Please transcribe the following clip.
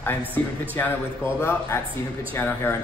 I am Stephen Picciano with Goldwell at Stephen Picciano Hair on